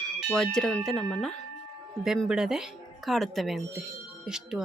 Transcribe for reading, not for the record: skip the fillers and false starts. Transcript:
ವಜ್ರದಂತೆ ನಮ್ಮನ್ನು ಬೆಂಬಿಡದೆ ಕಾಡುತ್ತವೆ ಅಂತೆ. ಎಷ್ಟು.